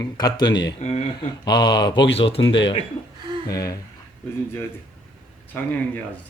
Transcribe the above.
갔더니 아, 보기 좋던데요. 네. 요즘 저 장영이 아주.